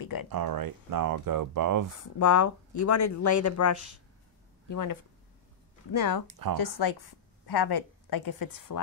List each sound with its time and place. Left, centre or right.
0.0 s a sound: left
0.3 s speech: right
2.0 s speech: left
5.9 s a woman's voice: left